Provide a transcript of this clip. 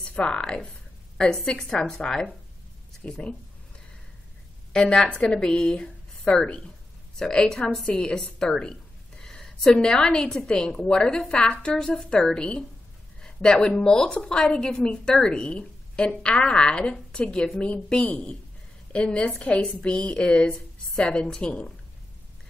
5, 6 times 5, excuse me, and that's going to be 30. So A times C is 30. So now I need to think, what are the factors of 30 that would multiply to give me 30 and add to give me B? In this case, B is 17.